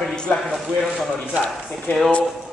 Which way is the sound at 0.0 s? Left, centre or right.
Centre.